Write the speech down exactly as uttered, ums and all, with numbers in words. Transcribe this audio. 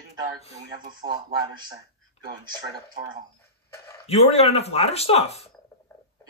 Dark, and we have a full ladder set going straight up to our home. You already got enough ladder stuff.